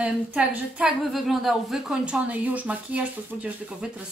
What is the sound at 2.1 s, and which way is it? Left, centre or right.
A woman's voice, right.